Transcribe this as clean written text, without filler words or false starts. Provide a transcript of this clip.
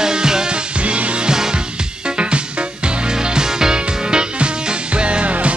The G-spot. Well.